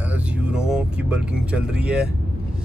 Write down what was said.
As you know कि bulking चल रही है।